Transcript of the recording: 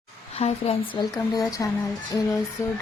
Hi friends, welcome to the channel. ఈరోజు.